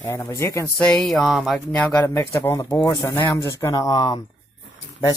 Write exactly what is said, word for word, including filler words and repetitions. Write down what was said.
And um, as you can see, um, I now got it mixed up on the board. So now I'm just gonna um, basically